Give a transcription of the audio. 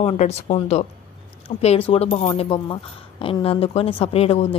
ఉంటాడు స్పూన్తో. ప్లేట్స్ కూడా బాగున్నాయి బొమ్మ. అండ్ అందుకని సపరేట్గా ఉంది.